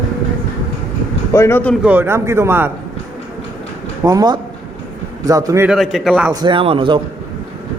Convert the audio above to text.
ওই নতুন কই, নাম কি তোমার? মোহাম্মদ। যাও তুমি এটা রেখে একটা লাল ছায়া মানো, যাও।